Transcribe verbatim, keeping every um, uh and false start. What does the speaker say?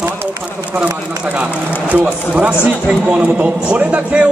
川野監督からもありましたが、今日は素晴らしい天候のもと、これだけ。